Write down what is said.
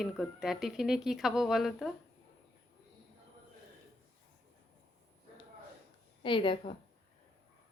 করতে। আর টিফিনে কি খাবো বলো তো? এই দেখো।